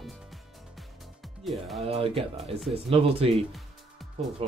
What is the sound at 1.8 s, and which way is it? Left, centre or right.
Speech, right.